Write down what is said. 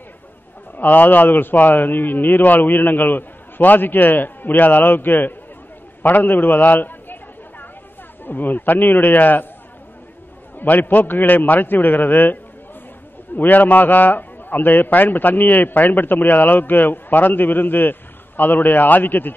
அதாவது அவர்கள் நீர்வாழ் உயிரினங்கள் சுவாசிக்க முடியாத அளவுக்கு படர்ந்து விடுவதால் தண்ணியினுடைய வழிப்போக்குகளை மறைத்து விடுகிறது. உயரமாக அந்த தண்ணியை பயன்படுத்த முடியாத அளவுக்கு பறந்து விரிந்து அதனுடைய ஆதிக்கத்தை.